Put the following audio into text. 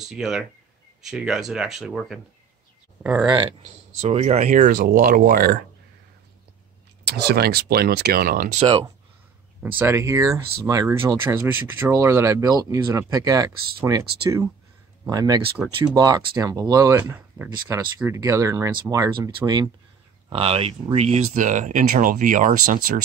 Together, show you guys it actually working. All right, so what we got here is a lot of wire. Let's see if I can explain what's going on. So inside of here, this is my original transmission controller that I built using a PICAXEs 20X2. My Megasquirt 2 box down below it. They're just kind of screwed together and ran some wires in between. I reused the internal VR sensor.